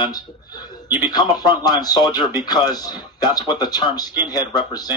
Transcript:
You become a frontline soldier because that's what the term skinhead represents.